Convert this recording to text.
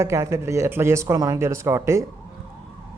Calculate ఎట్లా చేసుకోవాలో మనకు తెలుసు కాబట్టి.